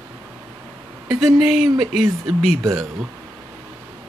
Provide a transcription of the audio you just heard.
The name is Bebo.